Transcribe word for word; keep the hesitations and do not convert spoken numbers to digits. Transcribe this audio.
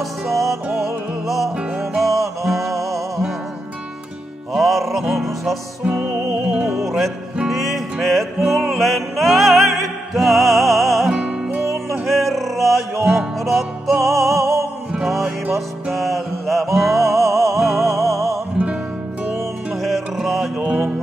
Saan olla omanaan. Armonsa suuret ihmeet mulle näyttää, kun Herra johdattaa on taivas päällä maan. Kun Herra johdattaa.